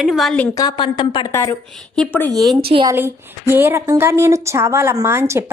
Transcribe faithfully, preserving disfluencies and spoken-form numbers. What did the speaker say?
వాళ్ళు ఇంకా పంతం పడతారు. ఇప్పుడు ఏం చేయాలి? ఏ రకంగా నేను చావాలమ్మా అని చెప్పి.